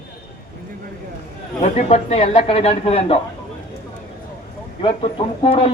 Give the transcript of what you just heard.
ಪ್ರತಿಭಟನೆ ಎಲ್ಲ ಕಡೆ ನಡೀತಿದೆ ಎಂದು. ಇವತ್ತು ತುಮಕೂರಲ್ಲಿ.